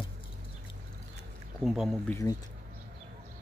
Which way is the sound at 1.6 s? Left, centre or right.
Centre.